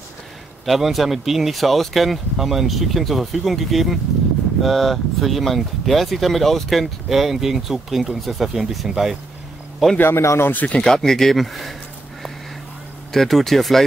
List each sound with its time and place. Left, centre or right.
0.7 s speech: centre
9.9 s a man's voice: left
10.4 s speech: left
10.8 s speech: centre
13.1 s speech: centre